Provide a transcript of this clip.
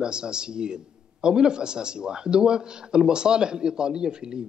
أساسيين أو ملف أساسي واحد هو المصالح الإيطالية في ليبيا.